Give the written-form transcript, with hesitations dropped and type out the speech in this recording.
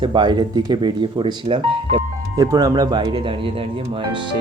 বাইরের দিকে বেরিয়ে পড়েছিলাম। এরপর আমরা বাইরে দাঁড়িয়ে দাঁড়িয়ে মায়ের সেই